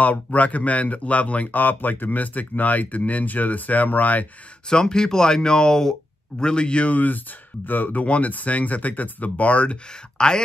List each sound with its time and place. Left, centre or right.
0.0 s speech: left
1.5 s speech: left
4.6 s a man's voice: centre
7.6 s speech: left
8.0 s speech: left
10.1 s speech: centre